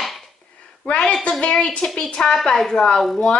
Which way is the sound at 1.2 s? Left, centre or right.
Left.